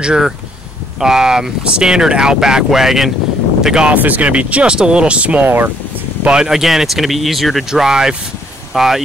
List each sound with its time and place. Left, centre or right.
0.0 s speech: centre
3.9 s speech: right
6.2 s speech: centre